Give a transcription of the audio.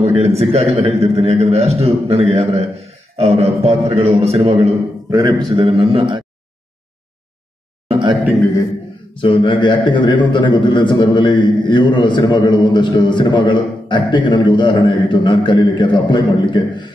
ಹೇಳಿ ಸಿಕ್ಕಾಗೆಲ್ಲ ಹೇಳ್ತಿರ್ತೀನಿ. ಯಾಕಂದ್ರೆ ಅಷ್ಟು ನನಗೆ ಅಂದ್ರೆ ಅವರ ಪಾತ್ರಗಳು, ಅವರ ಸಿನಿಮಾಗಳು ಪ್ರೇರೇಪಿಸಿದ್ದಾವೆ ನನ್ನ ಆಕ್ಟಿಂಗ್ಗೆ. ಸೊ ನನಗೆ ಆಕ್ಟಿಂಗ್ ಅಂದ್ರೆ ಏನು ಅಂತಾನೆ ಗೊತ್ತಿಲ್ಲದ ಸಂದರ್ಭದಲ್ಲಿ ಇವರ ಸಿನಿಮಾಗಳು, ಒಂದಷ್ಟು ಸಿನಿಮಾಗಳು ಆಕ್ಟಿಂಗ್ ನನಗೆ ಉದಾಹರಣೆ ಆಗಿತ್ತು ನಾನು ಕಲೀಲಿಕ್ಕೆ ಅಥವಾ ಅಪ್ಲೈ ಮಾಡ್ಲಿಕ್ಕೆ.